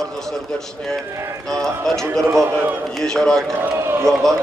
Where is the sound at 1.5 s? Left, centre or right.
Centre.